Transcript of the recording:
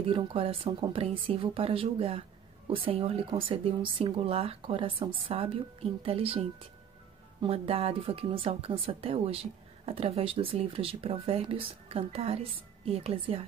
Um coração compreensivo para julgar, o Senhor lhe concedeu um singular coração sábio e inteligente, uma dádiva que nos alcança até hoje através dos livros de Provérbios, Cantares e Eclesiastes.